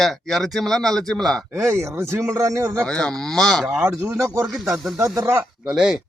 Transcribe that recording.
ఎర్ర చీమలా నల్ల చీమలా? ఏ ఎర్ర సీమలు రాని. అమ్మా. ఆడు చూసినా కొరికి దద్దరు దద్దరా. గలే.